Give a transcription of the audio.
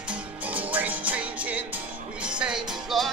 Always changing, we say goodbye.